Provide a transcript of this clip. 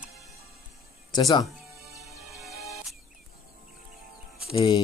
再上。哎。